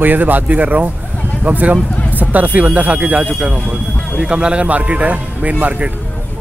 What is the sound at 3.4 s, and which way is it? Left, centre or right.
A man's voice, right.